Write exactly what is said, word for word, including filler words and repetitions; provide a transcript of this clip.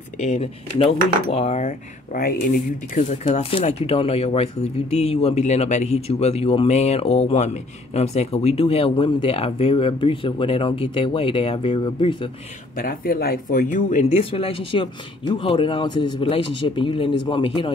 And know who you are, right? And if you, because because I feel like you don't know your worth, because if you did, you wouldn't be letting nobody hit you, whether you're a man or a woman. You know what I'm saying? Because we do have women that are very abusive when they don't get their way. They are very abusive. But I feel like for you in this relationship, you holding on to this relationship and you letting this woman hit on